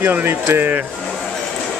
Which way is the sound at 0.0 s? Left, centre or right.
Right.